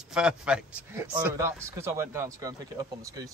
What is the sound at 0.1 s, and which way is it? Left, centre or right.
Speech, centre.